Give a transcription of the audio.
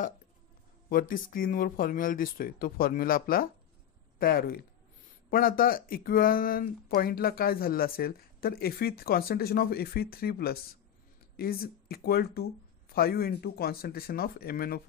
वरती स्क्रीनवर फॉर्म्युला दिसतोय, तो फॉर्म्युला आपला तयार होईल. पण आता इक्विव्हॅलंट पॉईंटला काय झालेलं असेल, तर concentration of Fe3+ is equal to 5 into concentration of MnO.